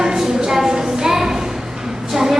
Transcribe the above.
진짜인데 저녁.